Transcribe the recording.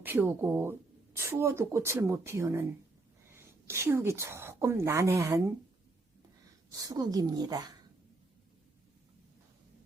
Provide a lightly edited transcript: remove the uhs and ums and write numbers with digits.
피우고 추워도 꽃을 못 피우는 키우기 조금 난해한 수국입니다.